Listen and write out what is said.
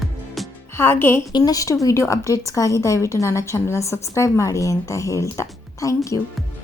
ಹಾಗೆ ಇನ್ನಷ್ಟು ವಿಡಿಯೋ ಅಪ್ಡೇಟ್ಸ್ಗಾಗಿ ದಯವಿಟ್ಟು ನನ್ನ ಚಾನಲ್ನ ಸಬ್ಸ್ಕ್ರೈಬ್ ಮಾಡಿ ಅಂತ ಹೇಳ್ತಾ, thank you.